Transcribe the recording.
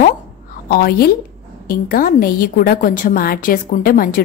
Oil ఇంకా నెయ్యి కూడా కొంచెం యాడ్ చేసుకుంటే మంచి.